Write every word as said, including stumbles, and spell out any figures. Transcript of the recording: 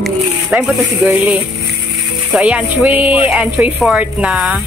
Lain po to si Girly. So, ayan, three and three fourth na.